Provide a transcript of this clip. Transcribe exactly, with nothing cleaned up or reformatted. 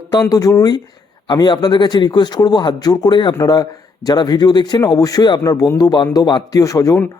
অত্যন্ত জরুরি। আমি আপনাদের কাছে রিকোয়েস্ট করব হাত জোর করে, আপনারা যারা ভিডিও দেখছেন অবশ্যই আপনার বন্ধু বান্ধব, আত্মীয় স্বজন।